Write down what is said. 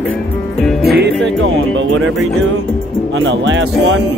Keep it going, but whatever you do, on the last one,